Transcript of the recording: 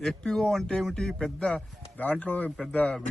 FPO అంటే ఏమిటి? పెద్ద దాంట్లో పెద్ద.